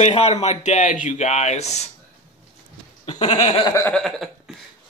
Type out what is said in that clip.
Say hi to my dad, you guys.